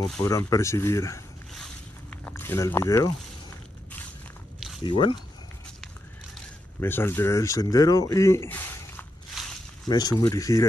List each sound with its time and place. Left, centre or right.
0.1 s speech: centre
1.5 s zipper: centre
4.8 s speech: centre
6.3 s a sound: centre
9.8 s speech: centre